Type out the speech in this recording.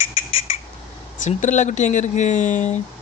Cinderella குட்டி எங்கே இருக்கு?